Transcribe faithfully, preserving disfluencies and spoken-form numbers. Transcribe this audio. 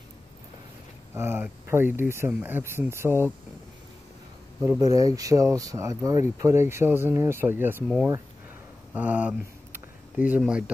Uh, probably do some Epsom salt, a little bit of eggshells. I've already put eggshells in here, so I guess more. Um, these are my